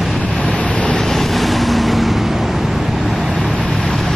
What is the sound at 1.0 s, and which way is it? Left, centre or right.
Vehicle, centre.